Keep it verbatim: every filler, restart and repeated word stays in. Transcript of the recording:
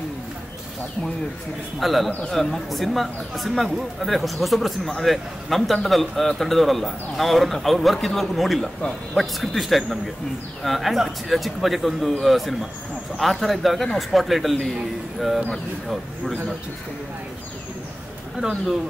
Short movie web series ಅಲ್ಲ ಅಲ್ಲ, cinema ಸಿನಿಮಾಗೂ ಅಂದರೆ ಹೊಸ ಹೊಸೊಬ್ಬರು ಸಿನಿಮಾ, ಅಂದರೆ ನಮ್ಮ ತಂಡದ ತಂಡದವರಲ್ಲ, ನಾವು ಅವರನ್ನು ಅವ್ರ ವರ್ಕ್ ಇದುವರೆಗೂ ನೋಡಿಲ್ಲ, ಬಟ್ ಸ್ಕ್ರಿಪ್ಟ್ ಇಷ್ಟ ಆಯ್ತು ನಮಗೆ. ಆ್ಯಂಡ್ ಚಿಕ್ಕ ಬಜೆಟ್ ಒಂದು ಸಿನಿಮಾ. ಸೊ ಆ ಥರ ಇದ್ದಾಗ ನಾವು ಸ್ಪಾಟ್ಲೈಟಲ್ಲಿ ಮಾಡ್ತೀವಿ. ಹೌದು, ಪ್ರೊಡ್ಯೂಸ್ ಮಾಡ್ತೀವಿ. ಅಂದರೆ ಒಂದು.